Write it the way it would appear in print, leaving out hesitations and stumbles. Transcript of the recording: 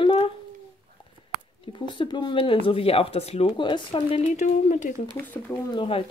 Immer die Pusteblumenwindeln, so wie hier auch das Logo ist von Lillydoo mit diesen Pusteblumen, nur halt